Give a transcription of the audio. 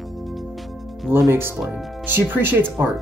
Let me explain. She appreciates art.